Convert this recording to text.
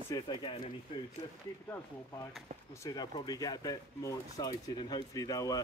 See if they're getting any food. So if the keeper does walk by, we'll see they'll probably get a bit more excited and hopefully they'll